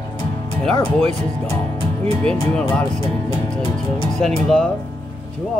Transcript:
And our voice is gone. We've been doing a lot of singing, let me tell you, children. Sending love to all.